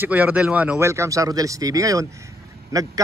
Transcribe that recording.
Si Kuya Rodel mo, ano, welcome sa Rodel's TV. Ngayon,